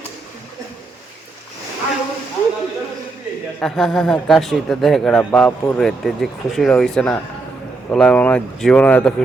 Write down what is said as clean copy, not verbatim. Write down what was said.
হ্যাঁ, কাশিতে দেখে কেডা বাপুরে তে যে খুশিটা হইছে না, তোলা মনে হয় জীবনে এত খুশি।